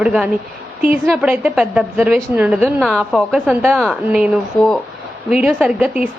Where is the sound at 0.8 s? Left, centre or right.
Centre.